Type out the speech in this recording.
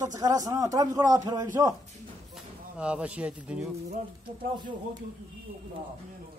ژٕ کر حظ سرٛان، ترٛاو أمِس گۄڈٕ آب پھِروا أمِس، ہو۔ آب حظ چھِ ییٚتہِ دُنیاہُک۔ ترٛاو سا ہُہ۔